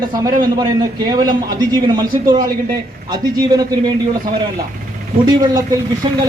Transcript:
സമരം എന്ന് പറയുന്നത് കേവലം അതിജീവനം, മത്സ്യത്തൊഴിലാളികളുടെ അതിജീവനത്തിന് വേണ്ടിയുള്ള സമരമല്ല. കുടിവെള്ളത്തിൽ വിഷം.